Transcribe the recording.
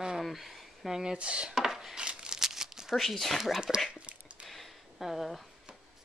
Magnets, Hershey's wrapper.